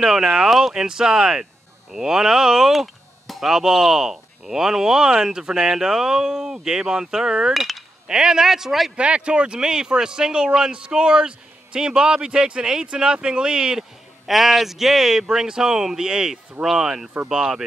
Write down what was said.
Now inside. 1-0. Foul ball. 1-1 to Fernando. Gabe on third. And that's right back towards me for a single run scores. Team Bobby takes an 8-0 lead as Gabe brings home the 8th run for Bobby.